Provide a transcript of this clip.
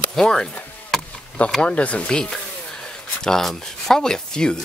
Horn. The horn doesn't beep. Probably a fuse.